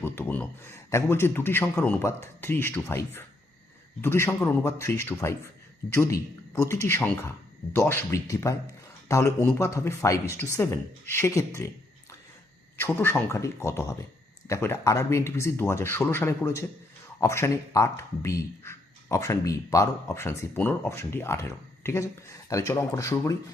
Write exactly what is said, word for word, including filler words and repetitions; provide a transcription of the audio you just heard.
গুরুত্বপূর্ণ। দেখো, বলছে দুটি সংখ্যার অনুপাত three is to five, দুটি সংখ্যার অনুপাত three is to five, যদি প্রতিটি সংখ্যা দশ বৃদ্ধি পায় তাহলে অনুপাত হবে five is to seven, সেক্ষেত্রে ছোট সংখ্যাটি কত হবে? দেখো, এটা আরআরবি এনটিপিসি দু হাজার ষোলো সালে পড়েছে। অপশান এ আট, B option B বারো, অপশান সি পনেরো, অপশান ডি আঠেরো। ঠিক আছে, তাহলে চলো অঙ্কটা শুরু করি।